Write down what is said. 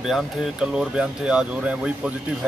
बयान थे, कल और बयान थे, आज हो रहे हैं, वही पॉजिटिव है।